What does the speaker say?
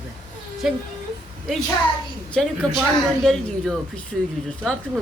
Sen senin kapağın gönderi diyordu o pis suyu diyordu. Ne yaptın?